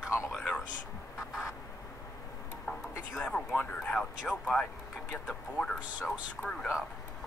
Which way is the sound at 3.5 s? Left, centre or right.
Centre.